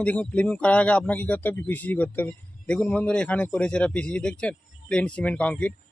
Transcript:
দেখুন, প্লিমিং করার আগে আপনাকে কী করতে হবে? পিসিজি করতে হবে। দেখুন বন্ধুরা, এখানে করেছে এরা পিসিজি, দেখছেন, plane cement concrete.